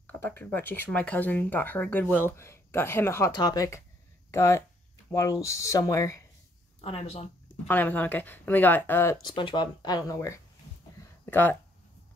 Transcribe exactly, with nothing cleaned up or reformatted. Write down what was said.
Got Doctor Buttcheeks from my cousin. Got her at Goodwill. Got him at Hot Topic. Got Waddles somewhere. On Amazon. On Amazon, okay. And we got uh SpongeBob. I don't know where. We got